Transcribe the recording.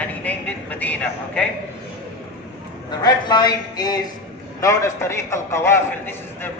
And he named it Medina, okay? The red line is known as Tariq al-Qawafil. This is the